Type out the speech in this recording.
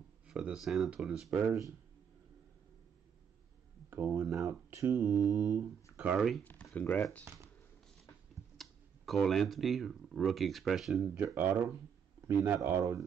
for the San Antonio Spurs. Going out to Kari. Congrats. Cole Anthony, rookie expression auto. I mean, not auto,